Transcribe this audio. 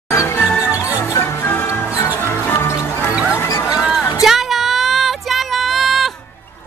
加油！加油！